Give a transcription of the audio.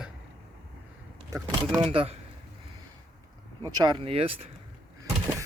Tak to wygląda. No czarny jest.